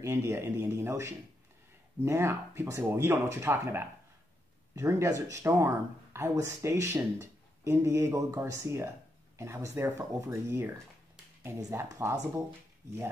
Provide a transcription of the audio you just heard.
India in the Indian Ocean. Now, people say, well, you don't know what you're talking about. During Desert Storm, I was stationed in Diego Garcia, and I was there for over a year. And is that plausible? Yes.